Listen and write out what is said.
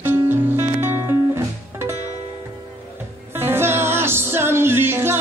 Bastan.